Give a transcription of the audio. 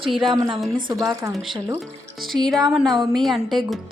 శ్రీరామనవమి శుభాకాంక్షలు. శ్రీరామనవమి అంటే గుర్తు.